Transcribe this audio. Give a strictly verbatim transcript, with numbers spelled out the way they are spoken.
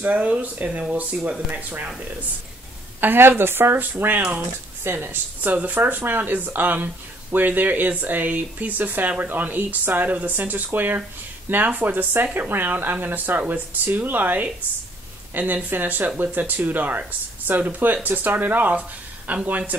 Those, and then we'll see what the next round is. I have the first round finished. So the first round is um, where there is a piece of fabric on each side of the center square. Now for the second round, I'm gonna start with two lights and then finish up with the two darks. So to put to start it off, I'm going to